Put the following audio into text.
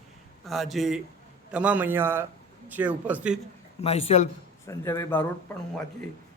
આજે તમામ અહીંયા છે ઉપસ્થિત. માયસેલ્ફ સંજયભાઈ બારોટ પણ હું આજે.